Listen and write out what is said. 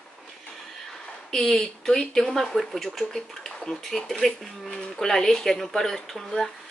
Y tengo mal cuerpo, yo creo que es porque como estoy con la alergia y no paro de estornudar.